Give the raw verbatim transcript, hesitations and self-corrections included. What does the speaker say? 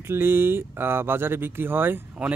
বাজারে বিক্রি হয় অনেক।